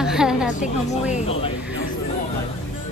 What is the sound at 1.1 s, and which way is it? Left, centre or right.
Speech, centre.